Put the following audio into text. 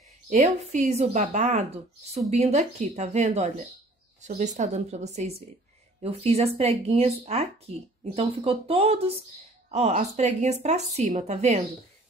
Eu fiz o babado subindo aqui, tá vendo? Olha, deixa eu ver se tá dando pra vocês verem. Eu fiz as preguinhas aqui. Então, ficou todos, ó, as preguinhas pra cima, tá vendo?